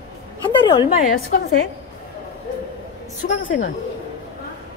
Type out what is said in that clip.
한 달에 얼마예요, 수강생? 수강생은?